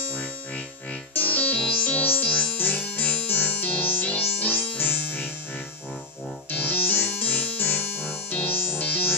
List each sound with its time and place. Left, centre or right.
1.1 s music: left
6.5 s music: left